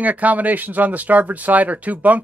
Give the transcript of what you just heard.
Accommodations on the starboard side are two bunk